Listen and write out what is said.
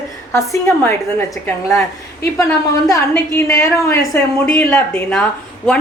அசிங்கமாயிடுதுன்னு வச்சுக்கோங்களேன். இப்போ நம்ம வந்து அன்னைக்கு நேரம் முடியல அப்படின்னா.